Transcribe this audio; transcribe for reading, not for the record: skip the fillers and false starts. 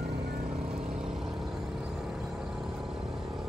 (no speech)